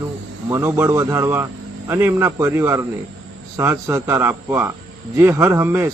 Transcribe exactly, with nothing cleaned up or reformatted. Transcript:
મનોબળ વધારવા અને એમના પરિવારને સાથ સહકાર આપવા, જે હર હંમેશ.